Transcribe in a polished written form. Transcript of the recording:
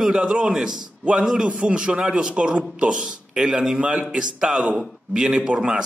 Ladrones, wanülü funcionarios corruptos. El animal Estado viene por más.